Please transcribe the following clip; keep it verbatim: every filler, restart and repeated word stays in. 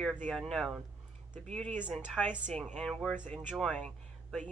Of the unknown. The beauty is enticing and worth enjoying, but